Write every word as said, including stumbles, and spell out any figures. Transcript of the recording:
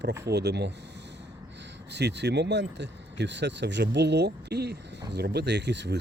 Проходимо всі ці моменти, і все це вже було, і зробити якийсь висновок.